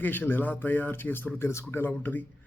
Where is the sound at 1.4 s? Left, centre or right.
Left.